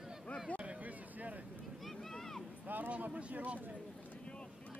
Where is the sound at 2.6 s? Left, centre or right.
Right.